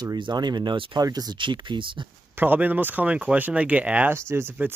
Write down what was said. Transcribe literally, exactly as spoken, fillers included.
I don't even know. It's probably just a cheek piece. Probably the most common question I get asked is if it's